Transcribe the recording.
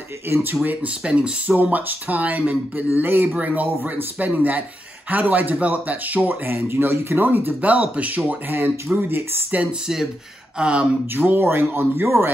into it and spending so much time and belaboring over it and spending that. How do I develop that shorthand? You know, you can only develop a shorthand through the extensive drawing on your